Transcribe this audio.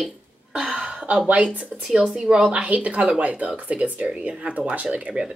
A white TLC robe. I hate the color white though because it gets dirty and I have to wash it like every other